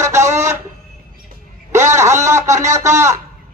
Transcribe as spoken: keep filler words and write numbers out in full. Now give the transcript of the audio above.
जाऊन बेड हल्ला करण्याचा.